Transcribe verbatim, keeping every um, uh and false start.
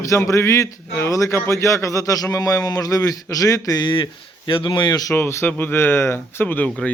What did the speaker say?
Хлопцям привіт, велика подяка за те, що ми маємо можливість жити. І я думаю, що все буде, все буде Україна.